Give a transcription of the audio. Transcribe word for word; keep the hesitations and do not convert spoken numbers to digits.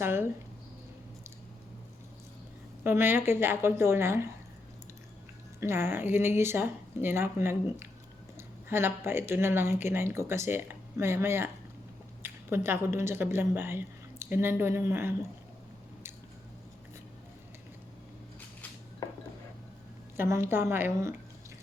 So, may nakita ako tuna na ginigisa. Hindi na ako naghanap pa. Ito na lang ang kinain ko kasi maya-maya punta ako doon sa kabilang bahay. Yan nandun ang maamo. Tamang-tama yung